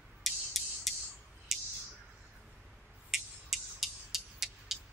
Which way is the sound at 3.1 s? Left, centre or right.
Centre.